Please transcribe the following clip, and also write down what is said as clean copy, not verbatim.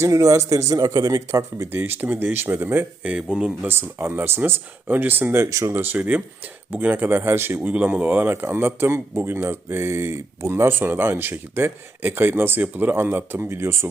Sizin üniversitenizin akademik takvimi değişti mi değişmedi mi? Bunu nasıl anlarsınız? Öncesinde şunu da söyleyeyim. Bugüne kadar her şeyi uygulamalı olarak anlattım. Bundan sonra da aynı şekilde e-kayıt nasıl yapılır anlattım videosu.